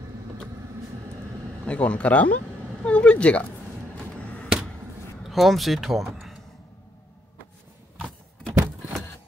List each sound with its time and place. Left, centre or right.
1.7 s speech: left
3.9 s arrow: centre
5.2 s speech: centre